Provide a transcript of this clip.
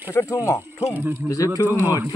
Thum mo, thum. Thum mo.